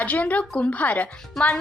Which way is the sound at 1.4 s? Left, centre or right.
Centre.